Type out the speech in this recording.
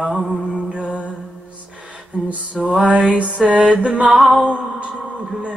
Us. And so I said the mountain.